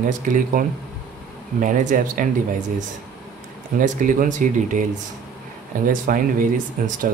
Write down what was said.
Guys, click on manage apps and devices, and guys, click on see details, and guys, find where is Instagram.